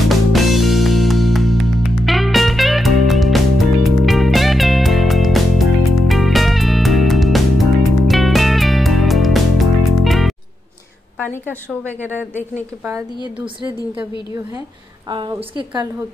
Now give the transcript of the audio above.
पानी का शो वगैरह देखने के बाद ये दूसरे दिन का वीडियो है। उसके कल हो।